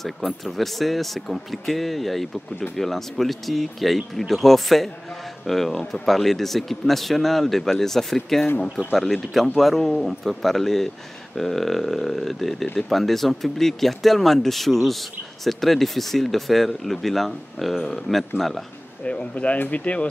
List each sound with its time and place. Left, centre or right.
0.0 s speech: centre
19.0 s speech: left